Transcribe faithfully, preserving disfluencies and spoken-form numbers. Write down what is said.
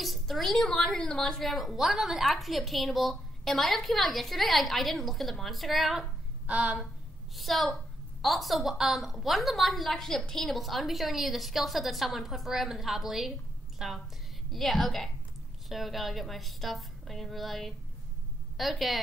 Three new monsters in the Monstergram. One of them is actually obtainable. It might have came out yesterday. I, I didn't look at the Monstergram. Um, so, also, um, one of the monsters is actually obtainable, so I'm gonna be showing you the skill set that someone put for him in the top league. So, yeah, okay. So, I gotta get my stuff. I can really. Okay.